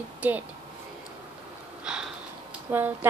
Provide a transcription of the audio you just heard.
Did. Well,